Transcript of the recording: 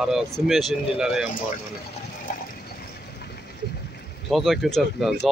Смешанный lari ham bor mana. Toza ko'chatlar.